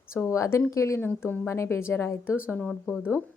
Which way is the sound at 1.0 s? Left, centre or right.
Left.